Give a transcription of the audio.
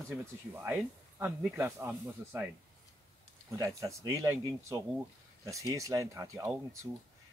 Sie mit sich überein, am Niklasabend muss es sein. Und als das Rehlein ging zur Ruh, das Häslein tat die Augen zu.